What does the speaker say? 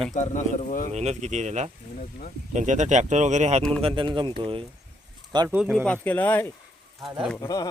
करणार सर्व. मेहनत किती आहे त्याला. मेहनत ना. त्यांच्या आता ट्रॅक्टर वगैरे हात म्हणून का त्यांना जमतोय. काल तोच मी पास केला आहे.